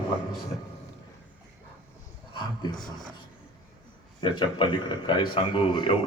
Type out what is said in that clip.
माणूस आहे हा देव माणूस. याच्या पलीकडे काय सांगू एवढं.